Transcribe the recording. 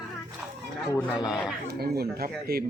ภูนารา องุ่นทับทิม